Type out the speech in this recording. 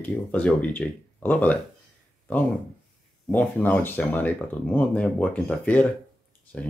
Aqui, vou fazer o vídeo aí. Falou, galera? Então, bom final de semana aí para todo mundo, né? Boa quinta-feira. Se a